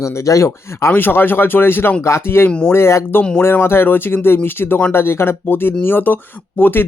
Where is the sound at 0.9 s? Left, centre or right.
Left.